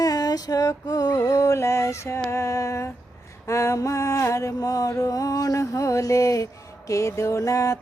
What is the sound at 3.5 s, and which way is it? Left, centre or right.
Mantra, left.